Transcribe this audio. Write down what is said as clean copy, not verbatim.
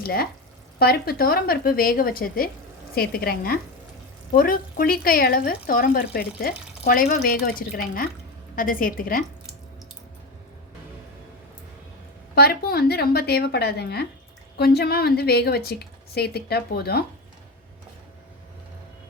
இதில் பருப்பு துவரம்பருப்பு வேக வச்சது சேர்த்துக்கிறேங்க. ஒரு குழிக்கை அளவு துவரம்பருப்பு எடுத்து குலைவாக வேக வச்சுருக்கிறேங்க, அதை சேர்த்துக்கிறேன். பருப்பும் வந்து ரொம்ப தேவைப்படாதுங்க, கொஞ்சமாக வந்து வேக வச்சு சேர்த்துக்கிட்டா போதும்.